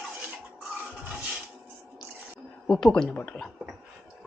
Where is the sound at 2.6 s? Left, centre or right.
Centre.